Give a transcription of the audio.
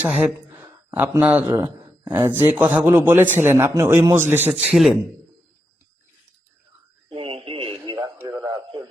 সাহেব আপনার যে কথাগুলো বলেছিলেন, আপনি ওই মজলিসে ছিলেন? জি জি, রাত্রিবেলা।